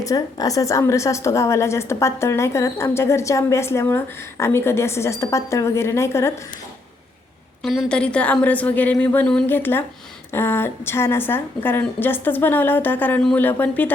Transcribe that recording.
असाच आमरस असतो गावाला, जास्त पातळ नाही करत. आमच्या घरचे आंबे असल्यामुळं आम्ही कधी असं जास्त पातळ वगैरे नाही करत. नंतर इथं आमरस वगैरे मी बनवून घेतला छान असा, कारण जास्तच बनवला होता, कारण मुलं पण पितात.